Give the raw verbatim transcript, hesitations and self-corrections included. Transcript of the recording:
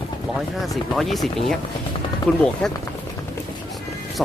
ร้อยห้าสิบ ร้อยยี่สิบ อย่างเงี้ย คุณบวกแค่